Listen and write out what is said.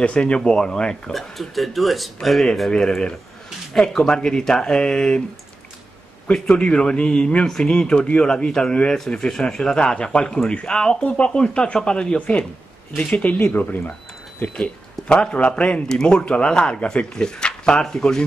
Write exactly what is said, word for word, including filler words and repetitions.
È segno buono, ecco. Beh, tutte e due si È vero, è vero, è vero. Ecco Margherita, eh, questo libro, Il mio infinito, Dio, la vita, l'universo, riflessione accelerata, qualcuno dice, ah, ma come qualcuno parla di Dio? Fermi, leggete il libro prima, perché fra l'altro la prendi molto alla larga, perché parti con